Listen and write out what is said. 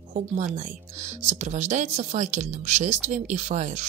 Хогманай. Сопровождается факельным шествием и фаер.